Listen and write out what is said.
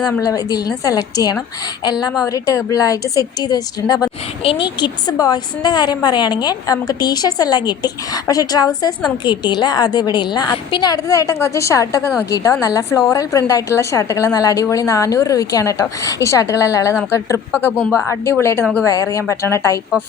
നമ്മൾ ഇതിൽ നിന്ന് സെലക്ട് ചെയ്യണം. എല്ലാം അവർ ടേബിളായിട്ട് സെറ്റ് ചെയ്ത് വെച്ചിട്ടുണ്ട്. അപ്പം ഇനി കിഡ്സ് ബോയ്സിന്റെ കാര്യം പറയുകയാണെങ്കിൽ നമുക്ക് ടീഷർട്ട്സ് എല്ലാം കിട്ടി, പക്ഷേ ട്രൗസേഴ്സ് നമുക്ക് കിട്ടിയില്ല, അത് ഇവിടെ ഇല്ല. പിന്നെ അടുത്തതായിട്ടും കുറച്ച് ഷർട്ടൊക്കെ നോക്കിയിട്ടോ. നല്ല ഫ്ലോറൽ പ്രിന്റ് ആയിട്ടുള്ള ഷർട്ടുകൾ നല്ല അടിപൊളി 400 രൂപയ്ക്കാണ് കേട്ടോ ഈ ഷർട്ടുകളെല്ലാം ഉള്ളത്. നമുക്ക് ട്രിപ്പൊക്കെ പോകുമ്പോൾ അടിപൊളിയായിട്ട് നമുക്ക് വെയർ ചെയ്യാൻ പറ്റുന്ന ടൈപ്പ് ഓഫ്.